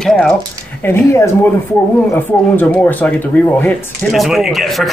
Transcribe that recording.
Cow, and he has more than 4 wounds or more, so I get to reroll hits. Is what you get for